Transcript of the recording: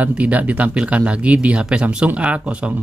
Tidak ditampilkan lagi di HP Samsung A04.